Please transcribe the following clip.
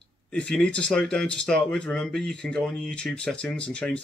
If you need to slow it down to start with, remember you can go on your YouTube settings and change